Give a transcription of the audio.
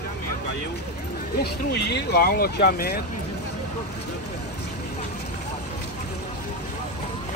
Aí eu construí lá um loteamento.